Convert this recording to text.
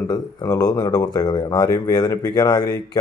എന്നുള്ളത് നിങ്ങളുടെ പ്രത്യേകതയാണ്. ആരെയും വേദനിപ്പിക്കാൻ ആഗ്രഹിക്കാത്ത.